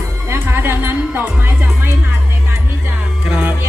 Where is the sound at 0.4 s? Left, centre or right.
Right.